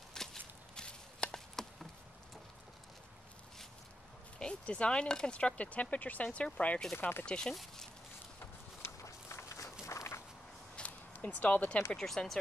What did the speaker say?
Okay, design and construct a temperature sensor prior to the competition. Install the temperature sensor.